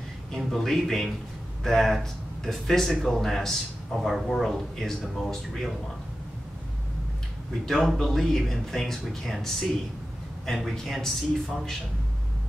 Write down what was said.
In believing that the physicalness of our world is the most real one. We don't believe in things we can't see, and we can't see function.